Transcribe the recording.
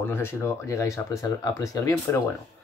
No sé si lo llegáis a apreciar bien, pero bueno.